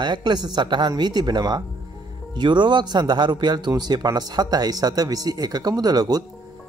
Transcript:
6ක් ලෙස සටහන් වී තිබෙනවා. යුරෝවක් සඳහා රුපියල් 357.21ක මුදලකුත්.